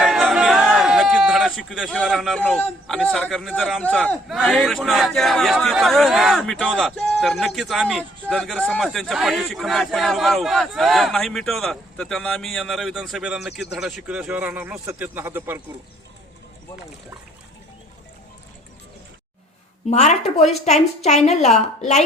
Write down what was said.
आम्ही नक्कीच धडा शिकल्याशिवाय राहणार नाही आणि सरकारने जर आमचा जो प्रश्न एसटीचा प्रश्न जर मिटवला तर नक्कीच आम्ही धनगर समाज त्यांच्या पाठीशी खंबीरपणे उभा राहू. आणि जर नाही मिटवला तर त्यांना आम्ही येणाऱ्या विधानसभेला नक्कीच धडा शिकल्याशिवाय राहणार नाही, सत्तेतनं हद्दपार करू. महाराष्ट्र पोलीस टाइम्स चॅनलला लाईक.